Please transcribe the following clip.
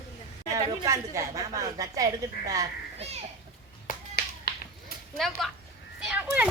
உட்காந்துக்க மாமா, கச்சா எடுக்கட்டும்டா. என்னப்பா?